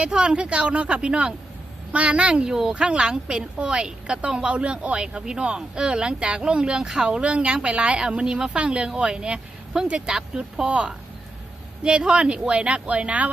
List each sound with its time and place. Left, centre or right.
0.0 s a woman's voice: centre